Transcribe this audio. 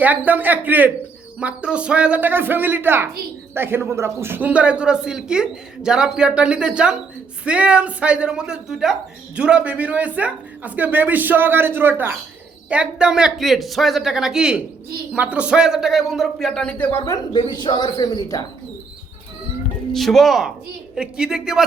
একদম এক রেট, মাত্র 6000 টাকায় ফ্যামিলিটা। দেখেন বন্ধুরা, খুব সুন্দর এক জোড়া সিল্কি। যারা পেয়ারটা নিতে চান, সেম সাইজের মধ্যে দুইটা জোড়া বেবি রয়েছে। আজকে বেবি সহকারে জোড়াটা একদম এক রেট 6000 টাকা নাকি? জি। মাত্র 6000 টাকায় বন্ধুরা পেয়ারটা নিতে পারবেন বেবি সহকারে ফ্যামিলিটা। শুভ, জি। এটা কি দেখতে পাচ্ছেন?